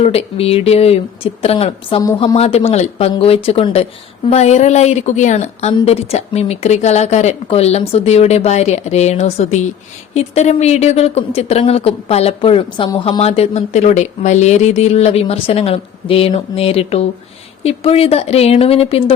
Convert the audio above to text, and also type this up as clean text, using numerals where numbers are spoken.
വീഡിയോയും ചിത്രങ്ങളും സമൂഹമാധ്യമങ്ങളിൽ പങ്കുവച്ചുകൊണ്ട് വൈറലായിരിക്കുകയാണ് അന്തരിച്ച മിമിക്രി കലാകാരൻ കൊല്ലം സുധിയുടെ ഭാര്യ രേണു സുധി. ഇത്തരം വീഡിയോകൾക്കും ചിത്രങ്ങൾക്കും പലപ്പോഴും സമൂഹമാധ്യമത്തിലൂടെ വലിയ രീതിയിലുള്ള വിമർശനങ്ങളും രേണു നേരിട്ടു. ഇപ്പോഴിതാ രേണുവിനെ.